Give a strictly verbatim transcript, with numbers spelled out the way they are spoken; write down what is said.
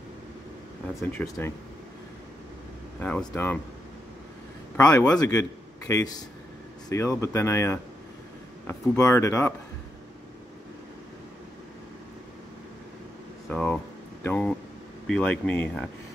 That's interesting. That was dumb. Probably was a good case seal, but then I, uh, I foobarred it up. So don't be like me. I,